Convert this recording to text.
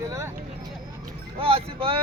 ओ आसिफ भाई.